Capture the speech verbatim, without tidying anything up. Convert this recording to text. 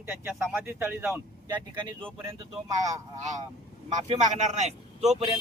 त्यांच्या समाधीस्थळी जाऊन त्या ठिकाणी जोपर्यंत तो मा- आ- माफी मागणार नाही तोपर्यंत.